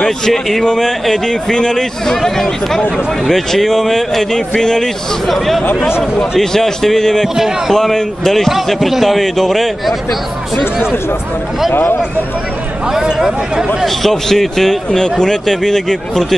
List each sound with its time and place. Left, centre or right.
0.3 s speech: centre
0.7 s a man's voice: centre
4.3 s a man's voice: left
6.5 s speech: centre
7.3 s speech: centre
7.7 s a man's voice: centre
12.9 s speech: centre
13.8 s speech: centre
14.9 s a man's voice: left